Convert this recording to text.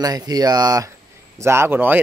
Này thì giá của nó hiện.